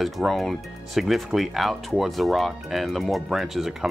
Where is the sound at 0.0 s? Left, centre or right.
Centre.